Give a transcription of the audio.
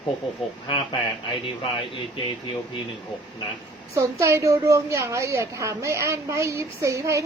66658 ID Line AJTOP16 นะ สนใจดูดวงอย่างละเอียดถามไม่อั้นไพ่ยิปซีไพ่